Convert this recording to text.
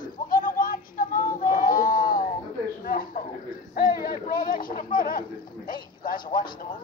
We're gonna watch the movie. Oh, no. Hey, I brought extra butter. Hey, you guys are watching the movie?